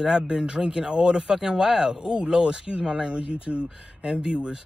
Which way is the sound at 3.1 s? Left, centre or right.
Right.